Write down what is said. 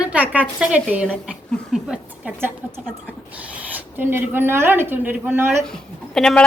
കച്ച കെട്ടിയാണ്, കച്ച പച്ച കച്ച. ചുണ്ടരി പൊണ്ണാളാണ്, ചുണ്ടരി പൊണ്ണാള്. പിന്നെ നമ്മളെ.